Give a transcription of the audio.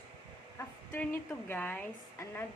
After nito guys, another